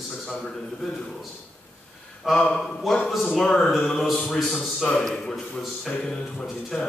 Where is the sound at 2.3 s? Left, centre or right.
Centre.